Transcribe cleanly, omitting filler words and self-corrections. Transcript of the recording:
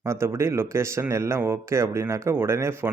மற்றபடி லொக்கேஷன் எல்லாம் ஓகே அப்படின்னாக்கா உடனே ஃபோன்.